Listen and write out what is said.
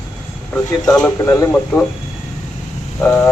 ಪ್ರತಿ ತಾಲೂಕಿನಲ್ಲಿ ಮತ್ತು.